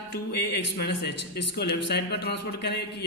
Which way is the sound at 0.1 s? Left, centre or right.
Left.